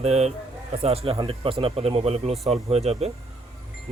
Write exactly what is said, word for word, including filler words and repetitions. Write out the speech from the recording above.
আমাদের কাছে আসলে হান্ড্রেড পার্সেন্ট আপনাদের মোবাইলগুলো সলভ হয়ে যাবে।